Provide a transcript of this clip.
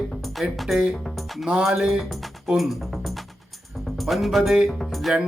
841 9 2.